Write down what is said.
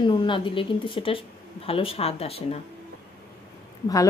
নুন না দিলে কিন্তু সেটা ভালো স্বাদ আসে না। ভালো।